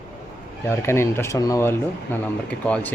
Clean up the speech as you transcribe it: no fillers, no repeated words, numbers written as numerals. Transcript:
ఎవరికైనా ఇంట్రెస్ట్ ఉన్న వాళ్ళు నా నంబర్కి కాల్.